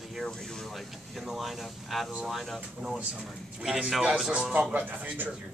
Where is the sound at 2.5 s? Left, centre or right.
Centre.